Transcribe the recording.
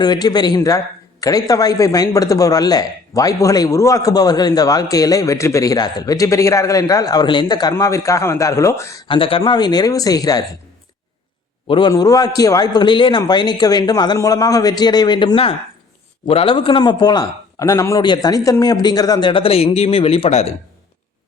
வெற்றி பெறுகின்றார்? கிடைத்த வாய்ப்பை பயன்படுத்துபவர் அல்ல, வாய்ப்புகளை உருவாக்குபவர்கள் இந்த வாழ்க்கையிலே வெற்றி பெறுகிறார்கள். வெற்றி பெறுகிறார்கள் என்றால் அவர்கள் எந்த கர்மாவிற்காக வந்தார்களோ அந்த கர்மாவை நிறைவு செய்கிறார்கள். ஒருவன் உருவாக்கிய வாய்ப்புகளிலே நாம் பயணிக்க வேண்டும், அதன் மூலமாக வெற்றியடைய வேண்டும்னா ஒரு அளவுக்கு நம்ம போகலாம். ஆனால் நம்மளுடைய தனித்தன்மை அப்படிங்கிறது அந்த இடத்துல எங்கேயுமே வெளிப்படாது.